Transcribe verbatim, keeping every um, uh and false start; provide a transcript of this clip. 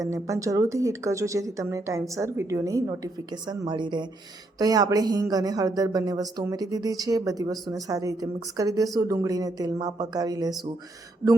પણ જરૂરથી હિટ કરજો, જેથી તમને ટાઈમસર વિડીયોની નોટિફિકેશન મળી રહે. તો અહીંયા આપણે હિંગ અને હળદર બંને વસ્તુ ઉમેરી દીધી છે. બધી વસ્તુને સારી રીતે મિક્સ કરી દઈશું. ડુંગળીને તેલમાં પકાવી લેશું.